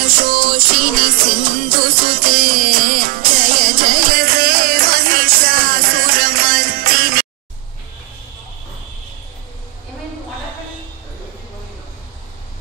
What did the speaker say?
శోషిణి సింధుసుతే జయ జయ హే మహిషాసురమర్దిని. ఏమైంది? What happened?